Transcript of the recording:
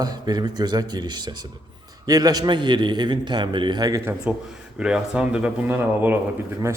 Belə bir gözəl giriş hissəsidir. Yerləşmə yeri, evin təmiri həqiqətən çox ürəkaçandır və bundan əlavə olaraq da bildirmək.